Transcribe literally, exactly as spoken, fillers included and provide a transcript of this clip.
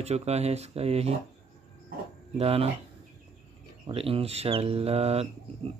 चुका है इसका यही दाना और इंशाअल्लाह।